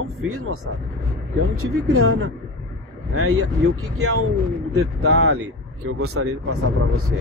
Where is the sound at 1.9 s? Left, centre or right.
Right.